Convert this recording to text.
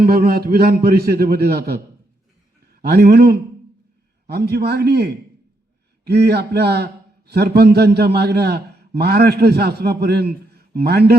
भवनात, विधान परिषदेमध्ये जातात. आणि म्हणून आमची मागणी आहे की आपल्या सरपंचांच्या मागण्या महाराष्ट्र शासनापर्यंत मांडल्या.